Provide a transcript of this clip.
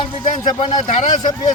વિધાનસભાના ધારાસભ્ય.